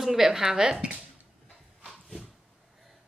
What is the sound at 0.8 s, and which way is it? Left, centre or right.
Speech, right.